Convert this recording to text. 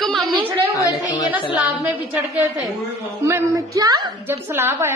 मामू बिछड़े हुए थे ये ना, सैलाब में बिछड़ गए थे। मैं क्या? जब सैलाब आया।